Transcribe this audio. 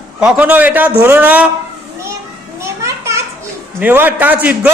কখনো এটা ধরো না। Never touch it. Never touch it.